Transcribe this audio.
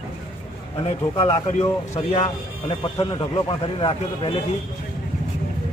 અને ધોકા, લાકડીઓ, સળિયા અને પથ્થરનો ઢગલો પણ કરીને રાખ્યો હતો પહેલેથી.